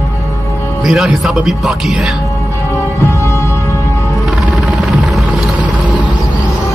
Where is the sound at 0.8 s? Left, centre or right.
Centre.